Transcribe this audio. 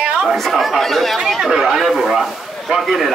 来300，好，按呢无啊，赶紧的。